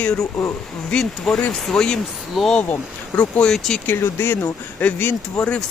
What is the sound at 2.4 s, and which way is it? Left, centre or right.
Speech, centre.